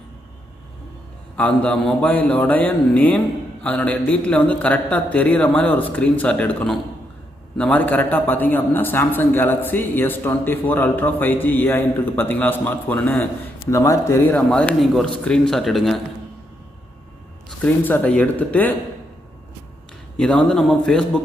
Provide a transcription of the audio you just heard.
அந்த மொபைலோடைய நேம், அதனுடைய டீட்டெயிலை வந்து கரெக்டாக தெரிகிற மாதிரி ஒரு ஸ்க்ரீன்ஷாட் எடுக்கணும். இந்த மாதிரி கரெக்டாக பார்த்தீங்க அப்படின்னா Samsung Galaxy S24 Ultra 5G ஏஐன்னு இருக்குது பார்த்தீங்களா ஸ்மார்ட் ஃபோனுன்னு. இந்த மாதிரி தெரிகிற மாதிரி நீங்கள் ஒரு ஸ்க்ரீன்ஷாட் எடுங்க. ஸ்க்ரீன்ஷாட்டை எடுத்துகிட்டு இதை வந்து நம்ம ஃபேஸ்புக்.